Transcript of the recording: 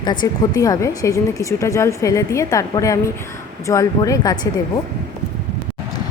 গাছের ক্ষতি হবে, সেই জন্য কিছুটা জল ফেলে দিয়ে তারপরে আমি জল ভরে গাছে দেব।